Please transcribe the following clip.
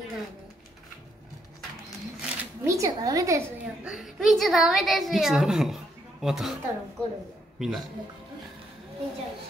見ちゃダメですよ。見ちゃダメですよ。見ちゃダメなの？わかった。見たら怒るよ。見ない。見ちゃう。